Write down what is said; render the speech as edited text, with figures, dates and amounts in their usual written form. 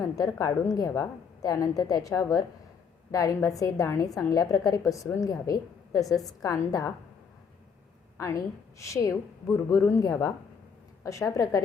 नंतर काढून घ्यावा. त्यानंतर त्याच्यावर डाळिंबाचे दाणे चांगल्या प्रकारे पसरून घ्यावे. तसंच कांदा आणि शेव भुरभुरून घ्यावा. अशा प्रकारे.